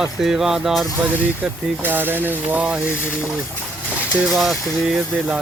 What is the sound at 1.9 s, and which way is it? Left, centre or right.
Speech, right.